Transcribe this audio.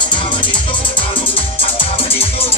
Caballito de palo, caballito.